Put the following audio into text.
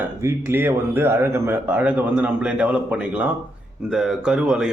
வீட்லேயே வந்து அழகை வந்து நம்மளே டெவலப் பண்ணிக்கலாம். இந்த கருவளையம்.